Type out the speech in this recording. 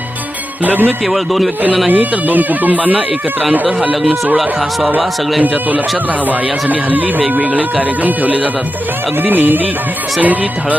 लग्न केवळ दोन व्यक्तींना नाही, तर दोन कुटुंबांना एकत्र आणतं. हा लग्न सोहळा खास व्हावा, सगळ्यांच्या तो लक्षात राहावा, यासाठी हल्ली वेगवेगळे कार्यक्रम ठेवले जातात. अगदी मेहंदी, संगीत, हळद.